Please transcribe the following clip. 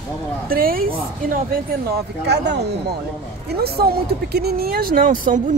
R$ 3,99 cada uma, olha. E não são muito pequenininhas, não. São bonitas.